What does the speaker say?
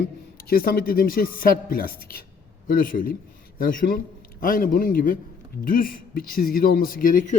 Kestamit dediğimiz şey sert plastik. Öyle söyleyeyim. Yani şunun aynı bunun gibi düz bir çizgide olması gerekiyor.